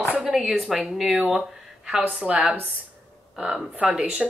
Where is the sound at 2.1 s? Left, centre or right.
Right.